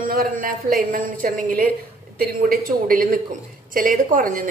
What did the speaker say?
എന്ന് പറഞ്ഞ ഫ്ലെയിം എങ്ങനെ വെച്ചിട്ടുണ്ടെങ്കിൽ ഇത്തിരി കൂടി ചൂടിൽ നിൽക്കും, ചിലത് കുറഞ്ഞ്.